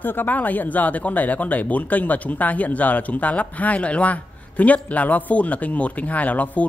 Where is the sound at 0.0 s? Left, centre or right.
Left.